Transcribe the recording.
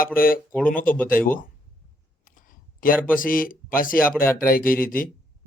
આપણે ઘોડો નહોતો બતાવ્યો. ત્યાર પછી પાછી આપણે આ ટ્રાય કરી હતી.